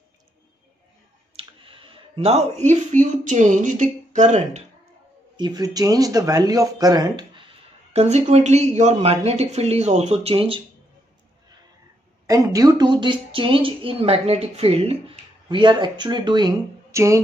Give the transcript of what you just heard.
Now if you change the current, if you change the value of current, consequently your magnetic field is also changed, and due to this change in magnetic field, we are actually doing change.